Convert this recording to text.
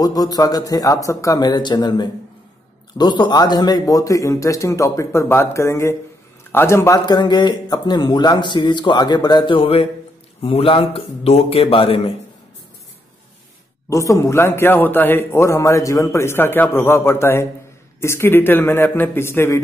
बहुत बहुत स्वागत है आप सबका मेरे चैनल में। दोस्तों आज हम एक बहुत ही इंटरेस्टिंग टॉपिक पर बात करेंगे। आज हम बात करेंगे अपने मूलांक सीरीज को आगे बढ़ाते हुए मूलांक 2 के बारे में। दोस्तों मूलांक क्या होता है और हमारे जीवन पर इसका क्या प्रभाव पड़ता है, इसकी डिटेल मैंने अपने पिछले वीडियो।